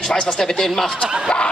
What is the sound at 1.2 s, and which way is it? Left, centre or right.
Speech, left.